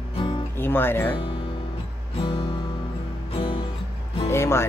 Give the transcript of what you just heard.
E minor, A minor.